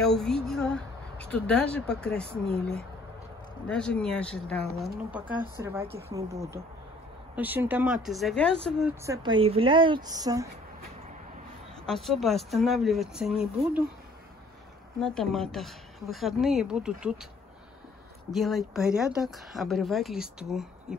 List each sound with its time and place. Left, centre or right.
0.0 s speech: centre
3.6 s a woman's voice: centre
6.0 s speech: right
7.3 s speech: centre
9.0 s a woman's voice: centre
11.8 s speech: centre
15.0 s speech: centre
18.3 s speech: centre